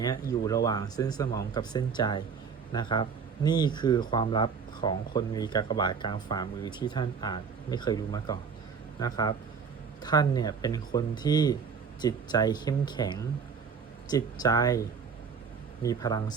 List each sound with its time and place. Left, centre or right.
0.0 s speech: centre
15.8 s speech: centre